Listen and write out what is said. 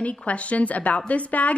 Any questions about this bag?